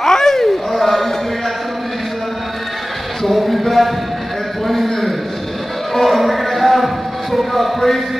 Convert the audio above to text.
All right, we still got some pizza. So we'll be back in 20 minutes. Oh, and we're gonna have SoCal Crazy.